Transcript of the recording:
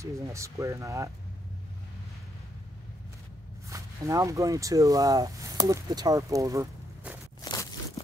Using a square knot. And now I'm going to flip the tarp over.